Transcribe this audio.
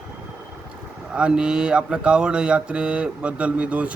आणि आपल्या कावड यात्रेबद्दल मी दोन.